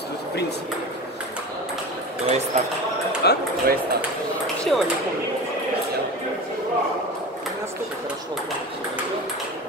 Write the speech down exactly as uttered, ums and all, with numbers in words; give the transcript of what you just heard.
В принципе. Твои ставки. А? Твои ставки. Все, не помню. Не настолько хорошо.